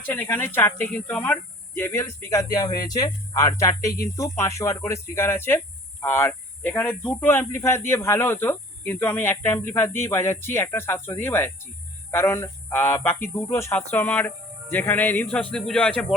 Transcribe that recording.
এখানে চারটে কিন্তু আমার জেবিএল স্পিকার দেওয়া হয়েছে, আর চারটেই কিন্তু 500 ওয়াট করে স্পিকার আছে। আর এখানে দুটো অ্যাম্পলিফায়ার দিয়ে ভালো হতো, কিন্তু আমি একটা অ্যাম্পলিফায়ার দিয়েই বাজাচ্ছি, একটা 700 দিয়ে বাজাচ্ছি, কারণ বাকি দুটো 700 আমার যেখানে নীল সরস্বতী পুজো আছে।